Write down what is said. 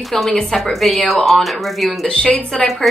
Filming a separate video on reviewing the shades that I